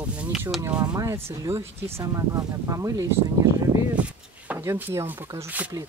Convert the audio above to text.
Ничего не ломается, легкий, самое главное, помыли и все, не ржавеют. Пойдемте, я вам покажу теплицу.